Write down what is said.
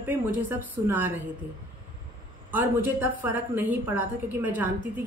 पे मुझे सब सुना रहे थे और मुझे तब फ़र्क नहीं पड़ा था, क्योंकि मैं जानती थी।